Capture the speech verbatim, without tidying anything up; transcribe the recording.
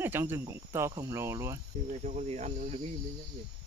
Ở trong rừng cũng to khổng lồ luôn. Thì về cho con gì ăn nó đứng im đấy nhá nhỉ.